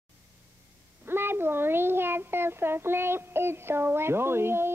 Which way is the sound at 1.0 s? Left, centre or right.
Right.